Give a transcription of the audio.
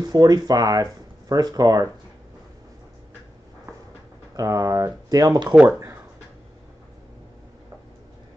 45, first card. Dale McCourt.